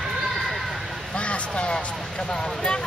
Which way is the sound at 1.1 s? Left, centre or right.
Left.